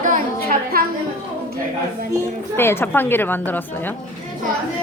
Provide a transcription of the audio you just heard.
자판기를 만들었어요. 네, 자판기를 만들었어요.